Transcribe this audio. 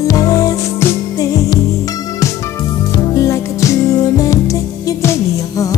Lasting thing. Like a true romantic, you gave me your heart.